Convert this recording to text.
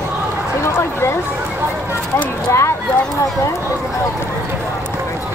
So you go like this, and that building right there is the middle.